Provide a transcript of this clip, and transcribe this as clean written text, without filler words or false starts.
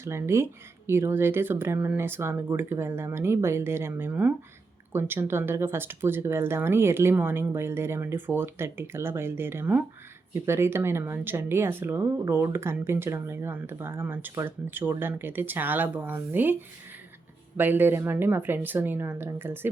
అండి. ఈరోజైతే సుబ్రహ్మణ్య స్వామి గుడికి వెళ్దామని బయలుదేరాము మేము. కొంచెం తొందరగా ఫస్ట్ పూజకి వెళ్దామని ఎర్లీ మార్నింగ్ బయలుదేరామండి. 4:30 కల్లా బయలుదేరాము. విపరీతమైన మంచు అండి, అసలు రోడ్డు కనిపించడం లేదు, అంత బాగా మంచు పడుతుంది. చూడడానికైతే చాలా బాగుంది. బయలుదేరామండి మా ఫ్రెండ్స్ నేను అందరం కలిసి.